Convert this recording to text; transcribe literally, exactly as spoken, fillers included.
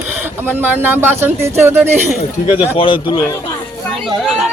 আমার মার নাম বাসন্তী চৌধুরী। ঠিক আছে, পরে তুলো।